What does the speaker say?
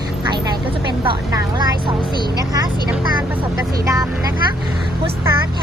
ภายในก็จะเป็นเบาะหนังลายสองสีนะคะ สีน้ำตาลผสมกับสีดำนะคะ push start.